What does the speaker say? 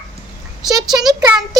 शैक्षणिक क्रांती.